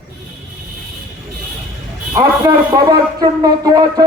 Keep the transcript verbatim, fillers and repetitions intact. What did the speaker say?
আপনার বাবার জন্য দোয়া।